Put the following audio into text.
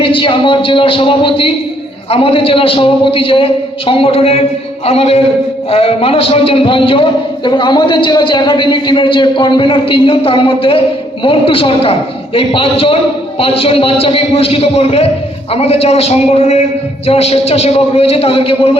দিচ্ছি আমার জেলার সভাপতি, আমাদের জেলার সভাপতি যে সংগঠনের আমাদের মানস রঞ্জন ভঞ্জ এবং আমাদের জেলার যে একাডেমিক টিমের যে কনভেনার তিনজন, তার মধ্যে মন্টু সরকার, এই পাঁচজন বাচ্চাকে পুরস্কৃত করবে। আমাদের যারা সংগঠনের যারা স্বেচ্ছাসেবক রয়েছে তাদেরকে বলবো।